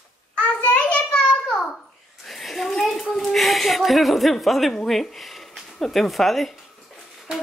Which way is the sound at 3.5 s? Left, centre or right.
Centre.